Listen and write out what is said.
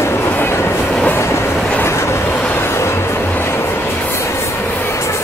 (no speech)